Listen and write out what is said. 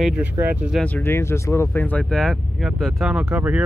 Major scratches, dents, or dings, just little things like that. You got the tonneau cover here.